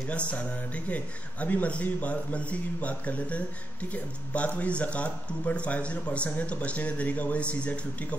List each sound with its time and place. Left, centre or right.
0.3 s speech: centre